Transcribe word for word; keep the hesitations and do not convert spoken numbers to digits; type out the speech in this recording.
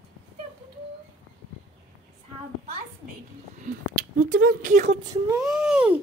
সাবাস বেটি। তুমি কি করছো?